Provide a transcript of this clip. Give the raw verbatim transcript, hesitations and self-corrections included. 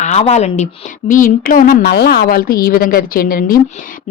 ఆవాలండి. మీ ఇంట్లో ఉన్న నల్ల ఆవాలతో ఈ విధంగా అయితే చేయండి.